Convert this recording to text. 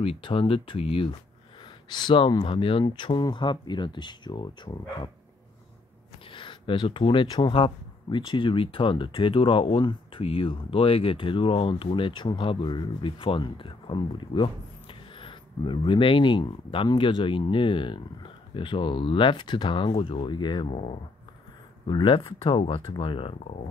Returned to you. Sum 하면 총합이란 뜻이죠. 총합. 그래서 돈의 총합 which is returned 되돌아온 to you 너에게 되돌아온 돈의 총합을 refund 환불이고요. Remaining 남겨져 있는, 그래서 left 당한 거죠. 이게 뭐 left하고 같은 말이라는 거.